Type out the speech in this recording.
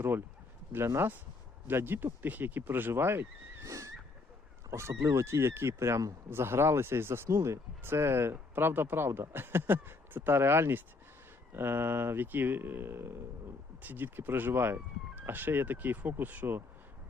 Роль для нас, для діток, тих, які проживають, особливо ті, які прям загралися і заснули, це правда-правда. Це та реальність, в якій ці дітки проживають. А ще є такий фокус, що